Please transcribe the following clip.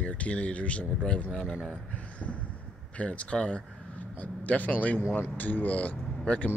We were teenagers and we're driving around in our parents' car. I definitely want to recommend.